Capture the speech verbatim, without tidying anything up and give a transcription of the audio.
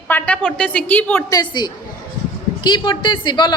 পাঠটা পড়তেছি, কি পড়তেছি, কি পড়তেছি বলো।